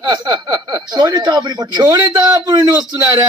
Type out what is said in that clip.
శోణితాపురి పట్టణం. శోణితాపురి నుండి వస్తున్నారా?